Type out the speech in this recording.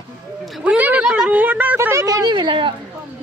Ui, a nar taluo, a nar taluo.